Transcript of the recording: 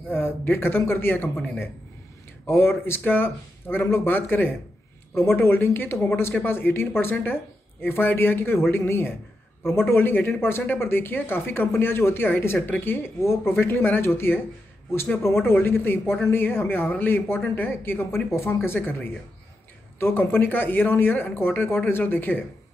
Date ख़त्म कर दिया है कंपनी ने। और इसका अगर हम लोग बात करें प्रोमोटर होल्डिंग की, तो प्रोमोटर्स के पास 18% है, FIDI की कोई होल्डिंग नहीं है। प्रोमोटर होल्डिंग 18% है, पर देखिए काफ़ी कंपनियां जो होती है IT sector की वो प्रोफेशनली मैनेज होती है, उसमें प्रोमोटर होल्डिंग इतनी इंपॉर्टेंट नहीं है। हमें हमारे लिए इंपॉर्टेंट है कि कंपनी परफॉर्म कैसे कर रही है। तो कंपनी का year on year and quarter quarter result देखें।